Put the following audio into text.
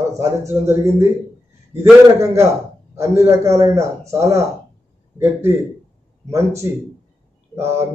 సాధించడం జరిగింది. ఇదే రకంగా అన్ని రకాలైన చాలా గట్టి మంచి.